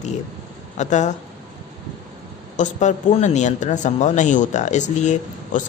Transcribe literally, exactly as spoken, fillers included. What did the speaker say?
है, अतः उस पर पूर्ण नियंत्रण संभव नहीं होता, इसलिए उस।